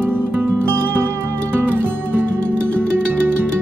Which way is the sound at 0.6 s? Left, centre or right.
Right.